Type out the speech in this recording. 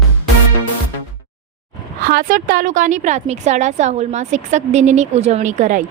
હાંસોટ તાલુકાની પ્રાથમિક શાળા સાહોલમાં શિક્ષક દિનની ઉજવણી કરાઈ.